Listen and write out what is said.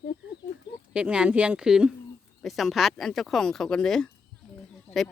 เฮ็ดงานเที่ยงคืน ไปสัมภาษณ์อันเจ้าของเขากันเด้อ